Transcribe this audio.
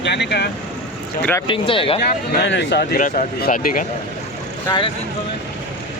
ग्राफ्टिंगचं आहे का? नाही, साधी. साधी का? 350 में.